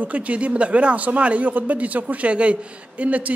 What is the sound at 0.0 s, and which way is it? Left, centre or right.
Speech, right.